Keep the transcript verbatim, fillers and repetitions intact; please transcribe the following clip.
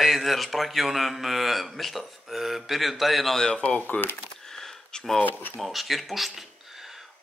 Þegar sprakk í honum uh, miltað. Uh, byrjuðum daginn á því að fá okkur smá, smá skyrbúst.